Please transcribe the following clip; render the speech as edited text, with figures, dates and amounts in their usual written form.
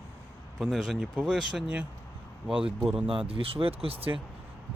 Понижені, повишені, вал відбору на дві швидкості.